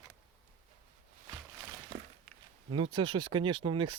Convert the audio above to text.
Ну, це щось, звісно, в них.